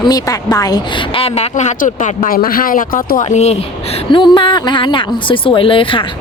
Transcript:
มี 8 ใบแอร์แบ็กนะคะ จุด 8 ใบมาให้แล้วก็ตัวนี้นุ่มมากนะคะ หนังสวยๆเลยค่ะ